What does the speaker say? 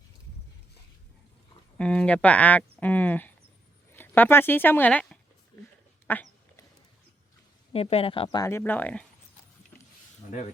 อย่าปาก ป้า ป้าสีเช้าเมื่อแล้ว ไป นี่ไปนะ เข้าป่าเรียบร้อยนะ มาเด้อ